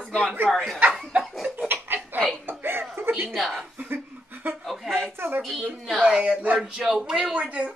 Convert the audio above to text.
Gone far enough. Hey, enough. Okay? Let's tell her we were Enough. playing. We're joking. We were just